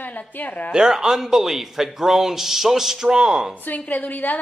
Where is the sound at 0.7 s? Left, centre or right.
Centre.